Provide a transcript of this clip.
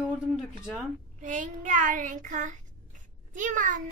Yoğurdumu dökeceğim. Rengarenk. Değil mi anne?